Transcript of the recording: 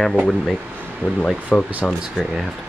Camera wouldn't like focus on the screen. I have to